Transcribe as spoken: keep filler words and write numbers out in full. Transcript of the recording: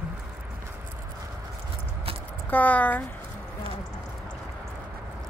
Car.